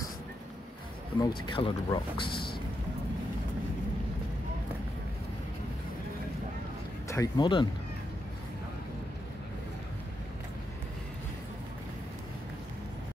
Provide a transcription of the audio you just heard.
The multicoloured rocks. Tate Modern.